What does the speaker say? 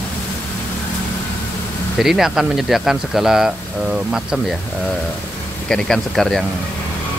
Jadi ini akan menyediakan segala macam ya ikan-ikan segar yang